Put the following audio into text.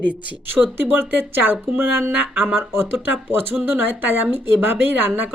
দিচ্ছি। সত্যি বলতে চাল কুমড়ো রান্না আমার অতটা পছন্দ নয়, তাই আমি এভাবেই রান্না।